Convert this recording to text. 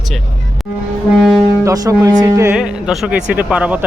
দর্শক এই সাইডে পারাবত।